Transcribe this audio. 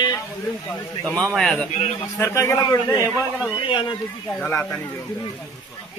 तमाम आहे आता. सरकार गेला. झाला आता नाही जेवण.